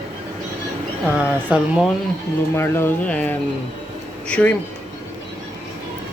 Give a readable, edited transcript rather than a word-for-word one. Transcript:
Salmon, blue marlin, and shrimp.